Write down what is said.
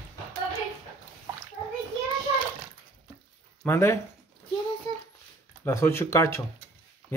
Papi, papi, ¿quieres ser? ¿Mande? ¿Quieres ser? Las 8 y cacho.